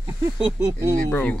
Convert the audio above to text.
Bro.